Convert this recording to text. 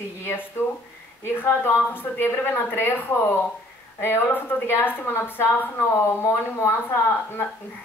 Υγείας του. Είχα το άγχος ότι έπρεπε να τρέχω όλο αυτό το διάστημα να ψάχνω μόνιμο αν θα.